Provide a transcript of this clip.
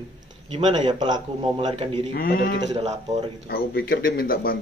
Gimana ya pelaku mau melarikan diri padahal kita sudah lapor gitu. Aku pikir dia minta bantuan.